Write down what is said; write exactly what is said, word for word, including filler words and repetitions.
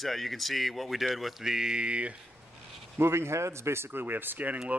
Uh, you can see what we did with the moving heads. Basically, we have scanning